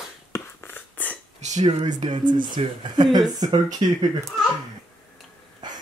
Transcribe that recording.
She always dances too. It's so cute.